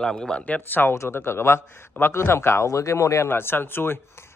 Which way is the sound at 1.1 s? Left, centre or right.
Left.